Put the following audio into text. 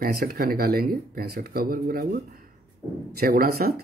65 का निकालेंगे, 65 का वर्ग बराबर 6 गुणा 7।